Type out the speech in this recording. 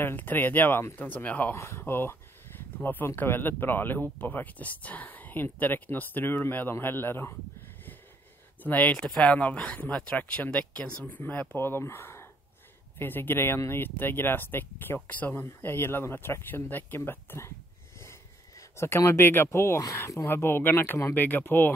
Det är väl tredje Avanten som jag har och de har funkat väldigt bra allihopa faktiskt. Inte direkt något strul med dem heller. Sen är jag lite fan av de här traction-däcken som är på dem. Det finns ju gren, yte, gräsdäck också, men jag gillar de här traction-däcken bättre. Så kan man bygga på, de här bågarna kan man bygga på.